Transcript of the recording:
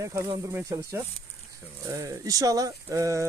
Kazandırmaya çalışacağız. İnşallah.